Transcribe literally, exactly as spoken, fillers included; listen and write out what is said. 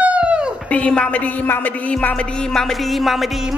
D, mama D, mama D, mama D, mama D, mama D.